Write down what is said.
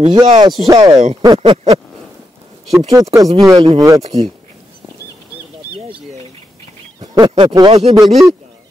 Widziałem, słyszałem. Szybciutko zwinęli wrotki. Poważnie biegli?